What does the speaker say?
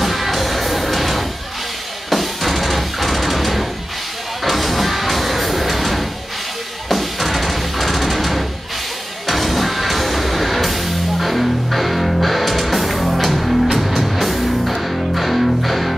(no speech)